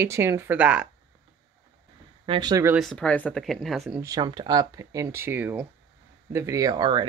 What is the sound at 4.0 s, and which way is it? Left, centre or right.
Speech, centre.